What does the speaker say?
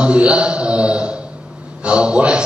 Alhamdulillah, kalau boleh.